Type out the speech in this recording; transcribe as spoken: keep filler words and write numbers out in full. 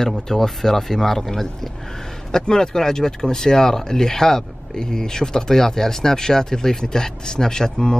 متوفرة في معرض عماد الدين. أتمنى تكون عجبتكم السيارة. اللي حاب يشوف تغطياتي على سناب شات يضيفني تحت سناب شات.